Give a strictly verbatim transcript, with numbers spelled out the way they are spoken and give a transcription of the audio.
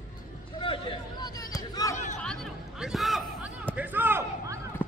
계속! 계속! 계속!